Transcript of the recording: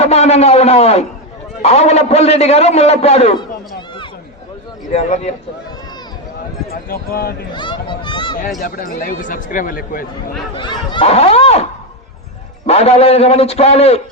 సమానంగా ఉన్నాయి. ఆవుల పోలిరెడ్డి గారు ముళ్ళపాడు. బాగా గమనించుకోవాలి.